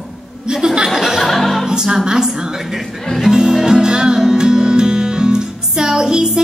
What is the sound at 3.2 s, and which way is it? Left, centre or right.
Music, centre.